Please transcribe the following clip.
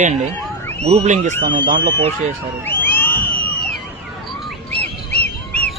చేయండి. Group link ఇస్తాను, దాంట్లో పోస్ట్ చేశారు.